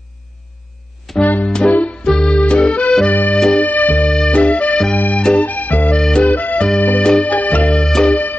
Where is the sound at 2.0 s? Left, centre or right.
Centre.